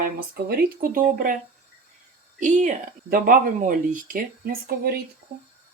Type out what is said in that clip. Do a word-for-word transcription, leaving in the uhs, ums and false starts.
Сковорідку добре і додамо олійки на сковорідку.